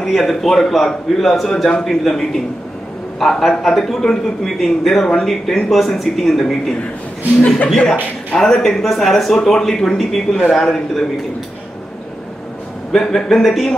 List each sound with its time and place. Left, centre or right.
0.0 s a man's voice: centre
7.4 s speech: left
8.4 s a man's voice: centre
9.4 s a man's voice: centre
12.9 s speech: centre